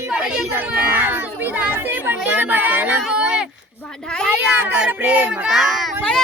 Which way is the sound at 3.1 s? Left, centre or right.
Centre.